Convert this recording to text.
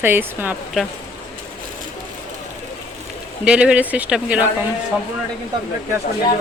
Size মাপটা। Delivery system কিরকম? সম্পূর্ণটা কিন্তু আপনার cash on delivery.